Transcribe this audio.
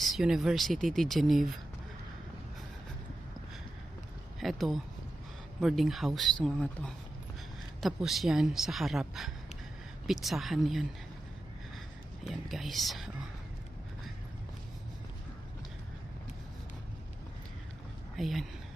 University de Geneve. Ito, boarding house itong mga to. Tapos yan, sa harap, pizzahan yan. Ayan guys. Oh. Ayan.